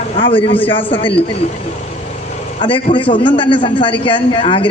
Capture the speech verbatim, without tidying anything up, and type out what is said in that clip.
ആ ഒരു വിശ്വാസത്തിൽ അതേക്കുറിച്ച് ഒന്നും തന്നെ സംസാരിക്കാൻ ആഗ്രഹിക്കുന്നില്ല.